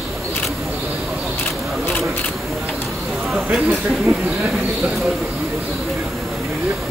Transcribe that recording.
15 sekundi, ne, ništa.